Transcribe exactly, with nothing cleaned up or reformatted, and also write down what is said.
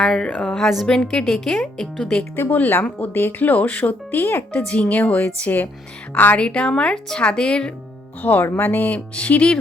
আর হাজবেন্ডকে ডেকে একটু দেখতে বললাম, ও দেখলো সত্যিই একটা ঝিঙে হয়েছে। আর এটা আমার ছাদের ঘর, মানে সিঁড়ির।